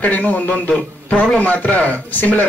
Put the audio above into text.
ಕಡೆನೂ ಒಂದೊಂದು ಪ್ರಾಬ್ಲಮ್ ಮಾತ್ರ ಸಿಮಿಲರ್.